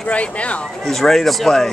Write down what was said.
Right now. He's ready to play.